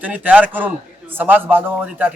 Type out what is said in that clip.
त्यांनी तयार करून समाज बांधवामध्ये त्या.